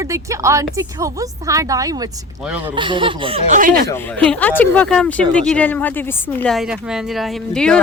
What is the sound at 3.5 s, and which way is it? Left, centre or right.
Speech, right.